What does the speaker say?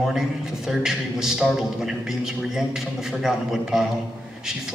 Morning, the third tree was startled when her beams were yanked from the forgotten woodpile. She